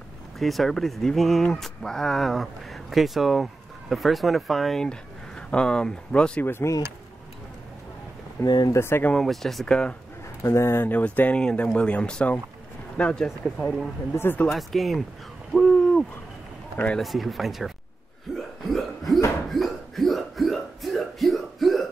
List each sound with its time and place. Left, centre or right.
0.4 s speech: centre
5.5 s speech: centre
6.4 s speech: left
8.4 s speech: left
9.2 s speech: centre
9.7 s speech: centre
10.4 s speech: left
10.9 s speech: left; by 15.0 s centre
15.5 s hoot: centre
16.7 s speech: left
17.0 s speech: centre
18.6 s hiccup: centre